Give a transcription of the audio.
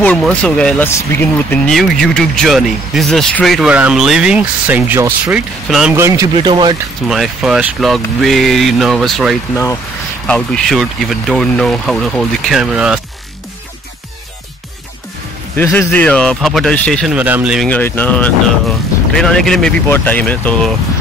4 months हो गए. Let's begin with the new YouTube journey. This is the street where I'm living, St. George Street. So now I'm going to Britomart. It's my first vlog. Very nervous right now. How to shoot if I don't know how to hold the camera. This is the Papatoetoe station where I'm living right now, and train आने के लिए maybe बहुत time है, तो।